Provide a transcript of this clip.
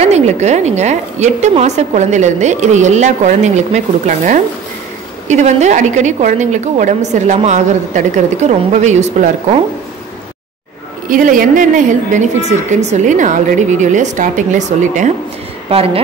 குழந்தைங்களுக்கு நீங்கள் 8 மாத குழந்தையிலேருந்து இதை எல்லா குழந்தைங்களுக்குமே கொடுக்கலாங்க. இது வந்து அடிக்கடி குழந்தைங்களுக்கு உடம்பு சரியில்லாமல் ஆகிறது தடுக்கிறதுக்கு ரொம்பவே யூஸ்ஃபுல்லாக இருக்கும். இதில் என்னென்ன ஹெல்த் பெனிஃபிட்ஸ் இருக்குதுன்னு சொல்லி நான் ஆல்ரெடி வீடியோலேயே ஸ்டார்டிங்லேயே சொல்லிட்டேன் பாருங்கள்.